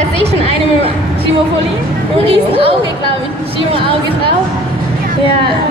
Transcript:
Da sehe ich schon einen mit dem Chimo-Pulli. Ein riesen Auge, glaube ich. Ein Chimo-Auge drauf. Ja.